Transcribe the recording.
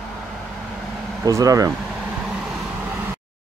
Pozdrawiam.